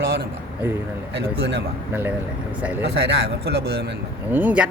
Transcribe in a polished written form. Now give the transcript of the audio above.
ล้อนั่นบ่ เออ นั่นแหละ ไอ้ลูกปืนนั่นบ่ นั่นแหละ นั่นแหละ เอาไปใส่เลย เอาใส่ได้ มันคนละเบอร์มันบ่ ยัด